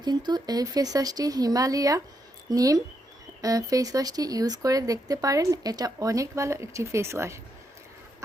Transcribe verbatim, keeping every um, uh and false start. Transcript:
কিন্তু এই ফেস ওয়াশটি হিমালয়া নিম ফেস ওয়াশটি ইউজ করে দেখতে পারেন, এটা অনেক ভালো একটি ফেস ওয়াশ।